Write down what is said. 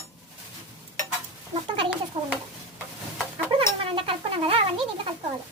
మొత్తం కరిగించేసుకోవాలన్నమాట. అప్పుడు మనం ఇందాక కలుపుకున్నాం కదా, అవన్నీ దీంట్లో కలుపుకోవాలి.